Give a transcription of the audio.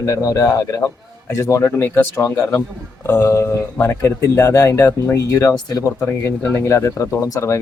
ഉണ്ടായിരുന്ന ഒരു ആഗ്രഹം. I just wanted to make her strong. കാരണം മനക്കരുത്തില്ലാതെ അതിന്റെ അകത്തുനിന്ന് ഈ ഒരു അവസ്ഥയിൽ പുറത്തിറങ്ങി കഴിഞ്ഞിട്ടുണ്ടെങ്കിൽ അത് എത്രത്തോളം സർവൈവ്.